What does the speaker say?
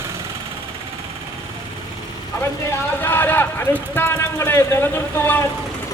അവന്റെ ആചാര അനുഷ്ഠാനങ്ങളെ നിലനിർത്തുവാൻ.